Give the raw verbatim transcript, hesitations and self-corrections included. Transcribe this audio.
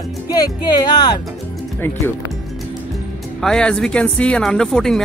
K K R. Thank you. Hi, as we can see, an under fourteen.